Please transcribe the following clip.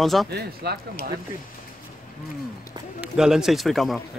Ansa? Yes, lekker man. Dylan sê iets vir die kamera.